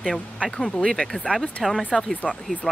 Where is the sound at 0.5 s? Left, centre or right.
Centre.